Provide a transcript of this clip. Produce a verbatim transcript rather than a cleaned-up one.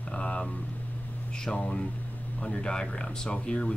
um, shown on your diagram. So here we've